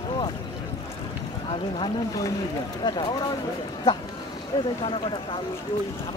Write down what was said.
আগে ধান কই নিয়ে যা।